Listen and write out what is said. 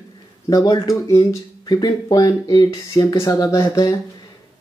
22 inch 15.8 cm के साथ आता है।